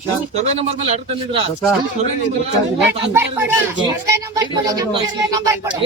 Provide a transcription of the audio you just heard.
Survey number ಮೇಲೆ order ತಂದಿದ್ರ? Survey number ಕೊಡು, survey number ಕೊಡು, ಸರ್ವೆ ನಂಬರ್ ಕೊಡು.